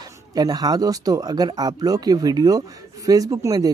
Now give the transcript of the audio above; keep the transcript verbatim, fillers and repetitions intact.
And हाँ दोस्तों, अगर आप लोग ये वीडियो फेसबुक में देख।